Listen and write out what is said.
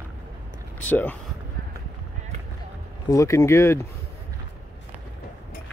So, looking good.